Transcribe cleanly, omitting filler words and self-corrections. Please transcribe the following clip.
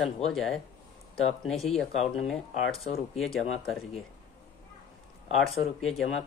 हो जाए तो अपने ही अकाउंट में 800 रुपये जमा करिए। 800 रुपये जमा।